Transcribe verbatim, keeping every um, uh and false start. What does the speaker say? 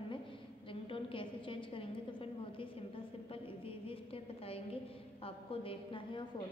में रिंगटोन कैसे चेंज करेंगे। तो फ्रेंड बहुत ही simple simple easy easy step बताएंगे, आपको देखना है और फॉलो।